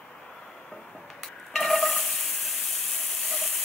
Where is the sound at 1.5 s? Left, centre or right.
Centre.